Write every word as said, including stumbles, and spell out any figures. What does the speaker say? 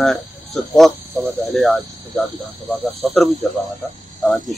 उससे थोड़ा समय पहले आज पंजाब विधानसभा का सत्र भी चल रहा था। हालांकि।